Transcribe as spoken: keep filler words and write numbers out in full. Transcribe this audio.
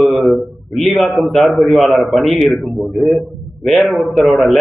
வில்லிவாக்கம் சார்பதிவாளர் பணியில் இருக்கும்போது வேற ஒருத்தரோட.